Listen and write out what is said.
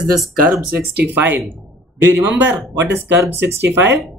This CURB 65. Do you remember what is CURB 65?